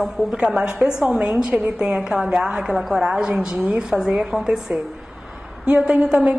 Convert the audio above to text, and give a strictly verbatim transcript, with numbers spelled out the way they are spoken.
Pública, mas pessoalmente ele tem aquela garra, aquela coragem de ir fazer acontecer. E eu tenho também